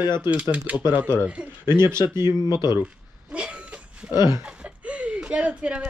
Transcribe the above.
Ja tu jestem operatorem. Nie przetnij motoru. Jak otwieramy?